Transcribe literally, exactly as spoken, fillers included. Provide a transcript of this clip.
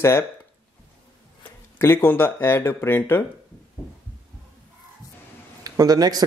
App, click on the add printer. On the next